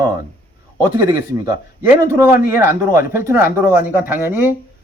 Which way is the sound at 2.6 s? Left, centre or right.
Centre.